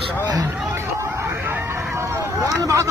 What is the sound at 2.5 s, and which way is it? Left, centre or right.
Speech, right.